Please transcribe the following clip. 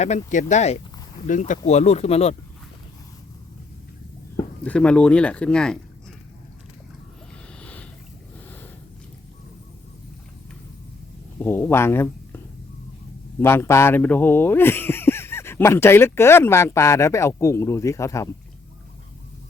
มันเก็บได้ ดึงตะกั่วลูดขึ้นมาลด ขึ้นมารูนี้แหละขึ้นง่าย โอ้โห วางครับ วางปลาเนี่ยมันโอ้โห มั่นใจเหลือเกิน วางปลานะไปเอากุ้งดูสิเขาทำ